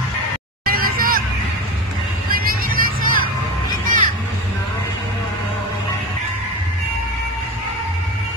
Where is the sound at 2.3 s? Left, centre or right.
Right.